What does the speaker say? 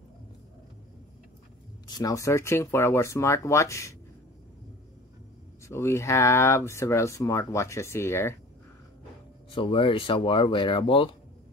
It's now searching for our smartwatch. So we have several smartwatches here. So where is our wearable?